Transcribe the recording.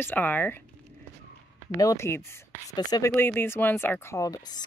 These are millipedes. Specifically, these ones are called